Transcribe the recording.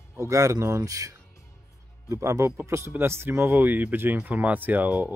Ogarnąć. Lub albo po prostu będę streamował i będzie informacja o